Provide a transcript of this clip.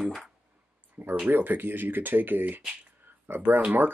You are real picky is you could take a brown marker.